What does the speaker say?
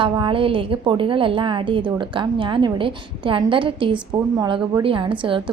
സവാളയിലേക്ക് പൊടികളെല്ലാം ആഡ് ചെയ്ത് കൊടുക്കാം. ഞാനിവിടെ 2.5 ടീസ്പൂൺ മുളക് പൊടിയാണ് ചേർത്ത്.